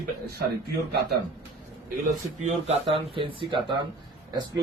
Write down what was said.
Sari, pure কাতান। এগুলো হচ্ছে পিওর কাতান, ফেন্সি কাতান।